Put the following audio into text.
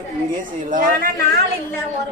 இங்கேயே செய்யலாம். ஏன்னா நாள் இல்ல. ஒரு.